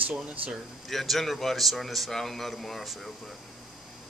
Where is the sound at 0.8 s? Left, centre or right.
Centre.